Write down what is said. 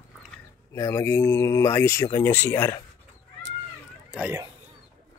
Na maging maayos yung kanyang CR. Tayo.